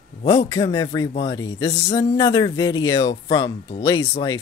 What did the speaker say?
Welcome everybody, this is another video from BlazeLife.